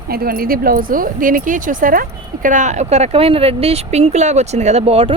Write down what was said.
ఇదిగోండి, ఇది బ్లౌజు. దీనికి చూసారా, ఇక్కడ ఒక రకమైన రెడ్డిష్ పింక్ లాగా వచ్చింది కదా బార్డర్.